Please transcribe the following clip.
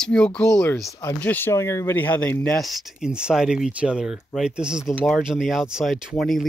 Mule coolers. I'm just showing everybody how they nest inside of each other, right? This is the large on the outside, 20